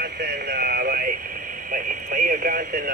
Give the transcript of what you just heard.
Johnson, my E.F. Johnson.